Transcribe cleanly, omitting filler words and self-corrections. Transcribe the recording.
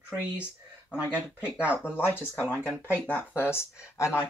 trees, and I'm going to pick out the lightest colour. I'm going to paint that first, and I